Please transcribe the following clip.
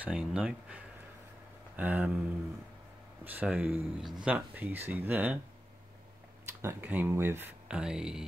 Saying no. So that PC there, that came with a